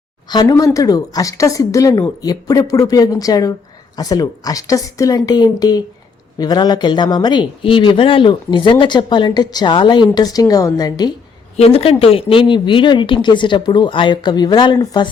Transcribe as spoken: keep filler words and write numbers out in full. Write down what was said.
హనుమంతుడు అష్టసిద్ధులను ఎప్పుడెప్పుడు ఉపయోగించాడు? అసలు అష్టసిద్ధులంటే ఏంటి? వివరాల్లోకి వెళ్దామా మరి? ఈ వివరాలు నిజంగా చెప్పాలంటే చాలా ఇంట్రెస్టింగ్గా ఉందండి. ఎందుకంటే నేను ఈ వీడియో ఎడిటింగ్ చేసేటప్పుడు ఆ యొక్క వివరాలను ఫస్ట్.